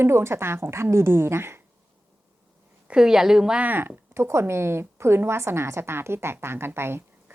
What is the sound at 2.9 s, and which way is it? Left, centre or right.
Speech, centre.